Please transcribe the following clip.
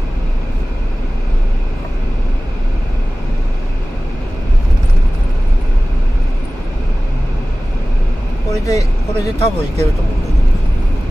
これで多分いけると思うんだけど。